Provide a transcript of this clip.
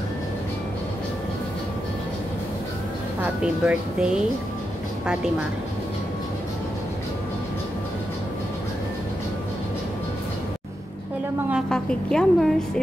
Happy birthday, Fatima. Hello mga kakikyamers!